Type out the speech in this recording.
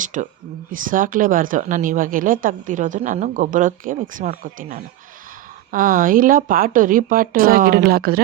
ಬಿಸಾಕಲೇಬಾರ್ದು. ನಾನು ಇವಾಗ ಎಲೆ ತೆಗ್ದಿರೋದು ನಾನು ಗೊಬ್ಬರಕ್ಕೆ ಮಿಕ್ಸ್ ಮಾಡ್ಕೊತೀನಿ ನಾನು. ಇಲ್ಲ ಪಾಟು ರೀಪಾಟ್ ಗಿಡಗಳು ಹಾಕಿದ್ರೆ.